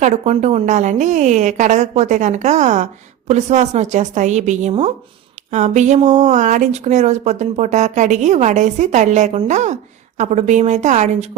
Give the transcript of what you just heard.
కడుక్కుంటూ ఉండాలండి. కడగకపోతే కనుక పులుసు వాసన వచ్చేస్తాయి బియ్యము. బియ్యము ఆడించుకునే రోజు పొద్దున పూట కడిగి వడేసి తడి లేకుండా అప్పుడు బియ్యం అయితే ఆడించుకో.